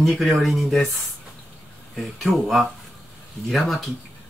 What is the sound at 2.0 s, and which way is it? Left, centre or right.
Speech, centre.